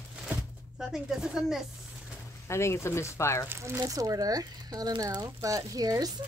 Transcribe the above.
So I think this is a miss. I think it's a misfire. A misorder. I don't know. But here's.